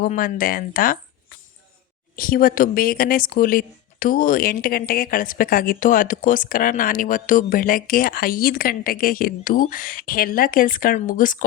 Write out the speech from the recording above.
ತಗೊಂಬಂದೆ ಅಂತ. ಇವತ್ತು ಬೇಗನೆ ಸ್ಕೂಲಿತ್ತು, 8 ಗಂಟೆಗೆ ಕಳಿಸ್ಬೇಕಾಗಿತ್ತು. ಅದಕ್ಕೋಸ್ಕರ ನಾನಿವತ್ತು ಬೆಳಗ್ಗೆ 5 ಗಂಟೆಗೆ ಎದ್ದು ಎಲ್ಲ ಕೆಲ್ಸಗಳು ಮುಗಿಸ್ಕೊಂಡು.